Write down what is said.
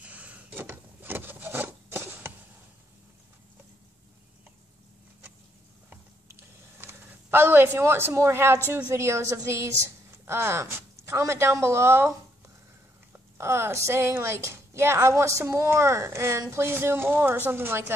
By the way, if you want some more how-to videos of these, comment down below saying like, yeah, I want some more, and please do more, or something like that.